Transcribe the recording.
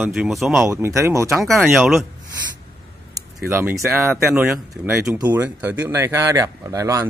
Thì một số màu mình thấy màu trắng khá là nhiều luôn. Thì giờ mình sẽ test luôn nhá. Thì hôm nay trung thu đấy, thời tiết hôm nay khá đẹp ở Đài Loan.